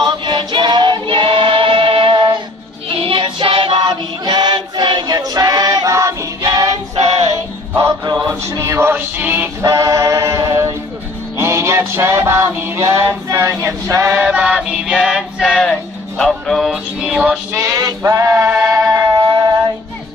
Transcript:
Powiedzie mnie. I nie trzeba mi więcej, nie trzeba mi więcej, oprócz miłości Twej. I nie trzeba mi więcej, nie trzeba mi więcej, oprócz miłości Twej.